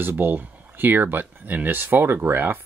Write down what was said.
Visible here, but in this photograph.